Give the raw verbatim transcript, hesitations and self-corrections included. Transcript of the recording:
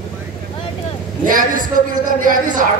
न्यायाधीशको विरुद्ध न्यायाधीश।